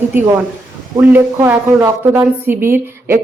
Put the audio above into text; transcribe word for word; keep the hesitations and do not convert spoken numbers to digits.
অতিথিগণ। উল্লেখ্য, এখন রক্তদান শিবির।